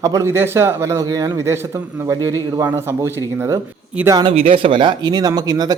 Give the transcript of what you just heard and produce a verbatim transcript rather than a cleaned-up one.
അപ്പോൾ വിദേശ വില നോക്കിക്കഴിഞ്ഞാൽ വിദേശത്തും വലിയൊരു ഇടിവാണ് സംഭവിച്ചിരിക്കുന്നത്. ഇതാണ് വിദേശ വില. ഇനി നമുക്ക് ഇന്നത്തെ.